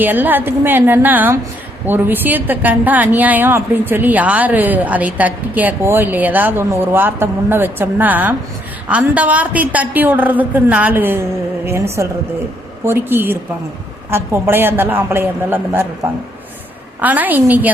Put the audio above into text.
எல்லாத்துக்குமே என்னென்னா, ஒரு விஷயத்தை கண்டா அநியாயம் அப்படின்னு சொல்லி யார் அதை தட்டி கேட்கவோ இல்லை ஏதாவது ஒன்று ஒரு வார்த்தை முன்ன வச்சோம்னா அந்த வார்த்தையை தட்டி விடுறதுக்கு நாலு என்ன சொல்கிறது பொறுக்கி இருப்பாங்க. அது பொம்பளையாக இருந்தாலும் ஆம்பளையாக இருந்தாலும் அந்த மாதிரி இருப்பாங்க. ஆனால் இன்றைக்கி